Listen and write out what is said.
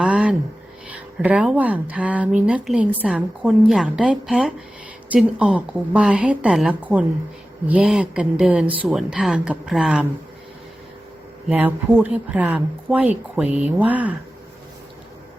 าน ระหว่างทางมีนักเลงสามคนอยากได้แพะ จึงออกอุบายให้แต่ละคนแยกกันเดินสวนทางกับพราหมณ์ แล้วพูดให้พราหมณ์ไขว้เขวว่า